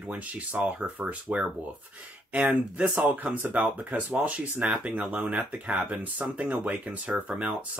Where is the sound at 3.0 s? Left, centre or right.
Right.